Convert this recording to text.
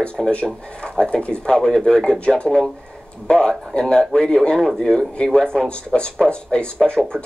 Commission. I think he's probably a very good gentleman, but in that radio interview, he referenced a special